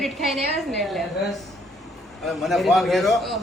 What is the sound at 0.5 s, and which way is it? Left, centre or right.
Speech, left.